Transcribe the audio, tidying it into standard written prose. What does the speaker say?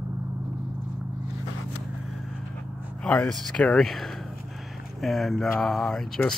Hi, this is Kerry, and I just